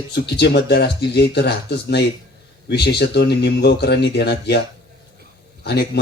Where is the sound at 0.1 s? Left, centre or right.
Left.